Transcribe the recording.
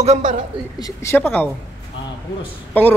Gambar, siapa kau? Pengurus. Pengurus.